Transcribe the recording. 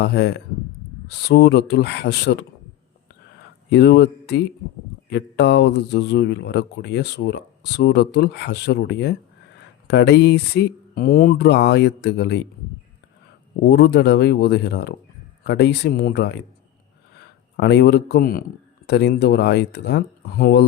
ஆக சூரத்துல் ஹஷர் 28வது ஜுசுவில் வரக்கூடிய சூரத்துல் ஹஷருடைய கடைசி 3 ஆயத்துகளை ஒரு தடவை ஓதுகிறாரோ, கடைசி 3 ஆயத்து அனைவருக்கும் தெரிந்த ஒரு ஆயத்து தான்.